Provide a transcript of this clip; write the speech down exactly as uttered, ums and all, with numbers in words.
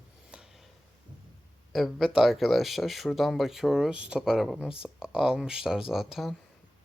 Evet arkadaşlar, şuradan bakıyoruz. Top arabamız almışlar zaten.